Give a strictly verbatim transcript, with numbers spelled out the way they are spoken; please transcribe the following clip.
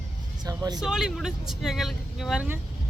சோலி முடிஞ்சு எங்களுக்கு. இங்கே பாருங்க.